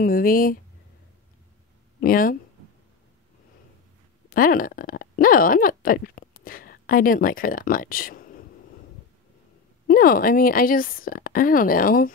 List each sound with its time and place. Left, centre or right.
0.0 s speech: left
2.0 s speech: left
4.3 s speech: left
9.8 s speech: left